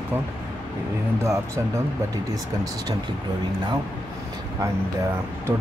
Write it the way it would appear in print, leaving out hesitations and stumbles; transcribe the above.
Account, even though ups and downs, but it is consistently growing now. And total.